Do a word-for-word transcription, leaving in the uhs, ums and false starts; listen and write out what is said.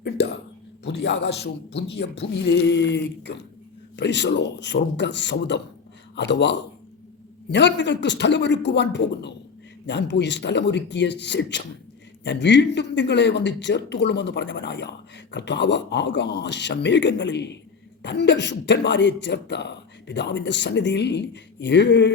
വിട്ട് പുതിയ ആകാശവും പുതിയ ഭൂമിയിലേക്കും. പ്രൈസലോ. സ്വർഗ സൗധം അഥവാ ഞാൻ നിങ്ങൾക്ക് സ്ഥലമൊരുക്കുവാൻ പോകുന്നു. ഞാൻ പോയി സ്ഥലമൊരുക്കിയ ശേഷം ഞാൻ വീണ്ടും നിങ്ങളെ വന്ന് ചേർത്തുകൊള്ളുമെന്ന് പറഞ്ഞവനായ കർത്താവ് ആകാശമേഘങ്ങളിൽ തന്റെ വിശുദ്ധന്മാരെ ചേർത്ത് പിതാവിന്റെ സന്നിധിയിൽ. ഏഴ്.